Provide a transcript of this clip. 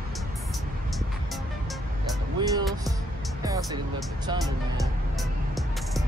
Got the wheels. I see the little Tundra, man.